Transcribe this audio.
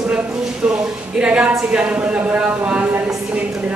Soprattutto i ragazzi che hanno collaborato all'allestimento della